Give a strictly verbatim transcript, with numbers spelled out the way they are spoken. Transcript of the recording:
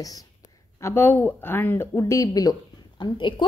Above and woody below. అంత ఎక్కువ.